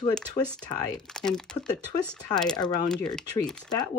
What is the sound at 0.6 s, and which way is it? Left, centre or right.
Speech, centre.